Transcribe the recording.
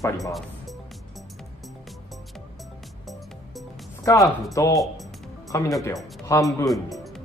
張ります。スカーフと髪の毛を半分に。